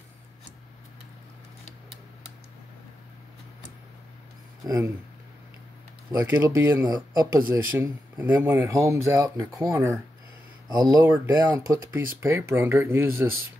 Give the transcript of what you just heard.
And like it'll be in the up position, and then when it homes out in the corner, I'll lower it down, put the piece of paper under it, and use this